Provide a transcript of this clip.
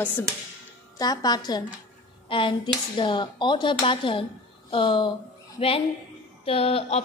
Start button, and this is the auto button. When the